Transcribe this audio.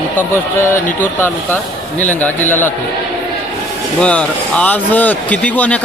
मुक्काम पोस्ट निटूर, तालुका निलंगा, जिल्हा लातूर. बर, आज किती गोण्या?